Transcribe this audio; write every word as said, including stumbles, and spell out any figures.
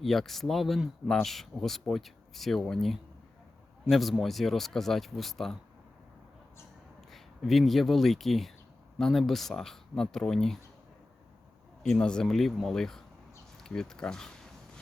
Як славен наш Господь в Сіоні, не в змозі розказать вуста. Він є великий на небесах, на троні і на землі в малих квітках.